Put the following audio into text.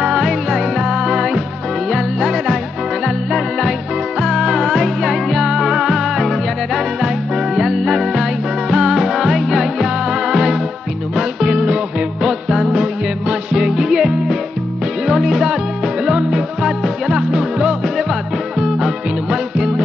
לי לי, יאללה לי, לה לה לי, איי איי איי, יאללה לי, יאללה לי, איי איי איי. אבינו מלכנו אוהב אותנו, יהיה מה שיהיה, לא נדאג ולא נפחד, כי אנחנו לא לבד. אבינו מלכנו.